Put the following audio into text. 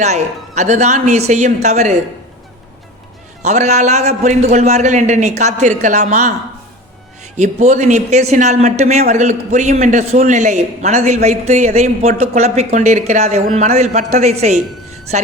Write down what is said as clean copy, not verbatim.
அதுதான் நீ செய்யும் தவறு. அவர்களாக புரிந்து கொள்வார்கள் என்று நீ காத்திருக்கலாமா? இப்போது நீ பேசினால் மட்டுமே அவர்களுக்கு புரியும் என்ற சூழ்நிலை மனதில் வைத்து எதையும் போட்டு குழப்பிக் கொண்டிருக்கிறாதே. உன் மனதில் பட்டதை செய்.